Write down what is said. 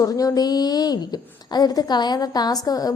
ചൊറിഞ്ഞുകൊണ്ടേയിരിക്കും. അതെടുത്ത് കളയാത്ത ടാസ്ക്.